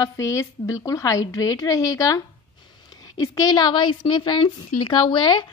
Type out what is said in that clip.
Face बिल्कुल hydrate रहेगा। इसके अलावा इसमें फ्रेंड्स लिखा हुआ है।